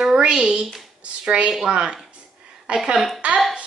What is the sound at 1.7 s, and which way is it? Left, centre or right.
Speech, centre.